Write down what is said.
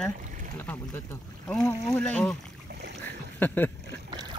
Wala pa, buntot to. Oo, hulain. Oh.